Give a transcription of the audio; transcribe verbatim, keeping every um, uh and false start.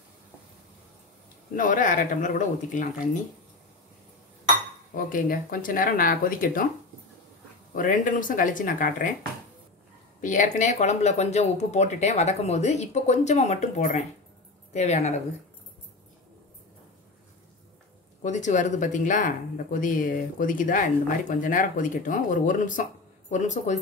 இன்னும் ஒரு அரை டம்ளர் கூட ஊற்றிக்கலாம் தண்ணி. ஓகேங்க, கொஞ்ச நேரம் நான் கொதிக்கட்டும். ஒரு ரெண்டு நிமிஷம் கழித்து நான் காட்டுறேன். இப்போ ஏற்கனவே குழம்புல கொஞ்சம் உப்பு போட்டுட்டேன் வதக்கும் போது. இப்போ கொஞ்சமாக மட்டும் போடுறேன், தேவையான அளவு. கொதிச்சு வருது பார்த்தீங்களா? இந்த கொதி கொதிக்குதா? இந்த மாதிரி கொஞ்ச நேரம் கொதிக்கட்டும். ஒரு ஒரு நிமிஷம் ஒரு நிமிஷம் கொதி.